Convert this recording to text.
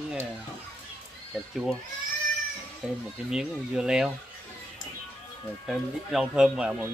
Cà chua, thêm một cái miếng dưa leo, rồi thêm ít rau thơm vào mọi.